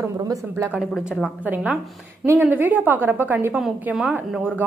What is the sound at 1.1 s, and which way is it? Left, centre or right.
Speech, centre.